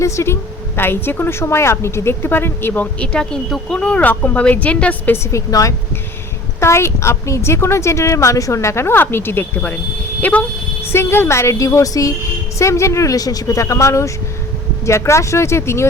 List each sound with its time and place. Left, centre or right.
0.0 s a woman's voice: left
2.8 s speech: centre
5.1 s a woman's voice: left
5.5 s speech: left
6.6 s a woman's voice: left
10.9 s a woman's voice: left